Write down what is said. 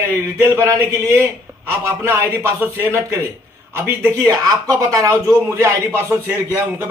Retail बनाने के लिए आप अपना ID password share मत करें। अभी देखिए आपका बता रहा हूँ, जो मुझे ID password share किया उनके।